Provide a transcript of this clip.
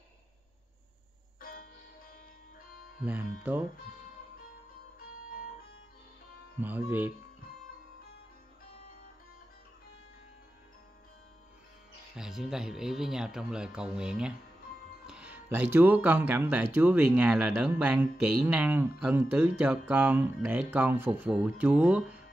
Làm tốt mọi việc. Chúng ta hiệp ý với nhau trong lời cầu nguyện nhé. Lạy Chúa, con cảm tạ Chúa vì Ngài là đấng ban kỹ năng ân tứ cho con để con phục vụ Chúa.